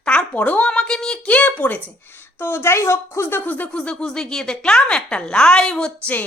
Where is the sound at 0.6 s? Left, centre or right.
Centre.